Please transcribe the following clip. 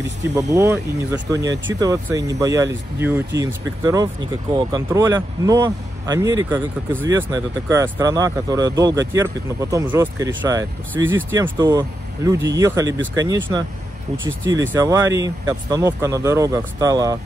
Грести бабло и ни за что не отчитываться, и не боялись DOT инспекторов, никакого контроля. Но Америка, как известно, это такая страна, которая долго терпит, но потом жестко решает. В связи с тем, что люди ехали бесконечно, участились аварии, обстановка на дорогах стала